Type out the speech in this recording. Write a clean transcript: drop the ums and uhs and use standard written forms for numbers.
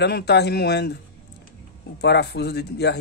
Não tá remoendo o parafuso de.